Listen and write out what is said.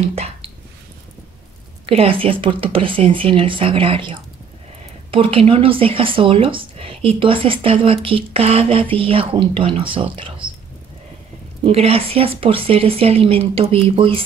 Gracias por tu presencia en el sagrario, porque no nos dejas solos y tú has estado aquí cada día junto a nosotros. Gracias por ser ese alimento vivo y